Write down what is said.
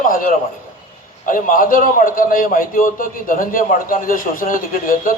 महादेवराव महाडिक. आणि महादेवराव महाडिकांना हे माहिती होतं की धनंजय महाडिकांनी जर शिवसेनेचं तिकीट घेतलं.